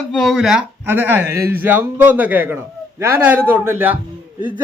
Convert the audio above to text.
പോകൂല. അത് സംഭവം ഒന്ന് കേൾക്കണോ? ഞാനാരും തൊട്ടില്ല.